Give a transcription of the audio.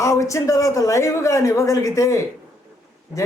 వచ్చిన తర్వాత లైవ్ కానీ ఇవ్వగలిగితే.